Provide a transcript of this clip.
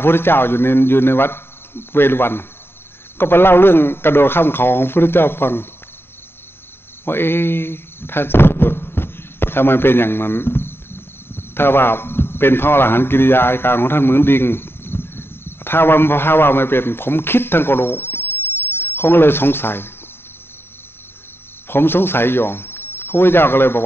พระพุทธเจ้าอยู่ในวัดเวฬุวัน ก็ไปเล่าเรื่องกระโดดข้ามเขาของพระพุทธเจ้าฟัง ว่าเอ๊ะท่านสารีบุตร ทำไมเป็นอย่างนั้น ถ้าว่าเป็นพระอรหันต์กิริยาอาการของท่านเหมือนดิง ถ้าว่าไม่เป็นผมคิดท่านก็รู้ ผมก็เลยสงสัย ผมสงสัยอยู่พระพุทธเจ้าก็เลยบอก